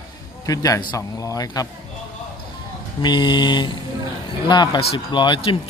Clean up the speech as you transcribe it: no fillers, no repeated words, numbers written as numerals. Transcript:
ชุดใหญ่200ครับ มี ลาบ80 100จิ้ม